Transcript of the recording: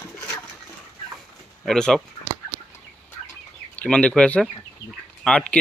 এইটো চাওক, কিমান দেখুৱাই আছে, 8 কেজি।